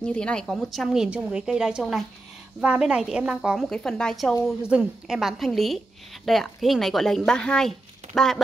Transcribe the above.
Như thế này có 100.000 cho một cái cây đai châu này. Và bên này thì em đang có một cái phần đai châu rừng em bán thanh lý. Đây ạ, cái hình này gọi là hình 32.